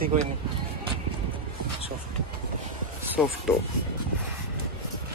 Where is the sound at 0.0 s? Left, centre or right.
Right.